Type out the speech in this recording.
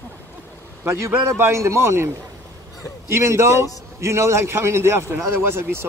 But you better buy in the morning, even though you know that I'm coming in the afternoon. Otherwise, I'd be so.